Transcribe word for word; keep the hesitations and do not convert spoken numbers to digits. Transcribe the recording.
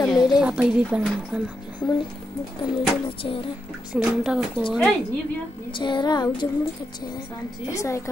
Hapa hivi panaonekana. Mulika Mili na Chera. Si ndio nataka kuona. Hey, nivyo. Chera, uje mulika Chera. Asante. Sasa.